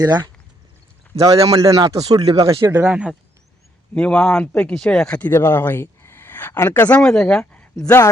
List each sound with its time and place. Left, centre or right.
0.0 s speech: right
1.2 s speech: right
2.8 s speech: centre
3.9 s speech: centre
5.3 s speech: left; by 7.1 s centre
7.1 s speech: centre